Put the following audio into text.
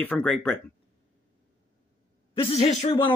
From Great Britain. This is History 101.